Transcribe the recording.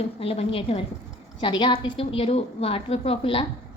നല്ല ഭംഗിയായിട്ട് വരക്കും. പക്ഷെ അധികം ആർട്ടിസ്റ്റും ഈ ഒരു വാട്ടർ പ്രൂഫുള്ള.